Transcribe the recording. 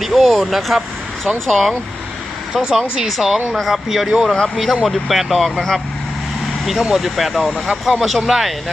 Audio นะครับ22 2242 นะครับ P Audio นะครับ มีทั้งหมดอยู่ 8 ดอกนะครับ มีทั้งหมดอยู่ 8 ดอกนะครับ เข้ามาชมได้นะ